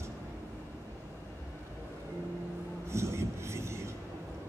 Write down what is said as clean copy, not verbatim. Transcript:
Vous auriez pu finir.